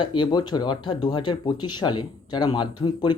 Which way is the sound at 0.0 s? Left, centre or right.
Centre.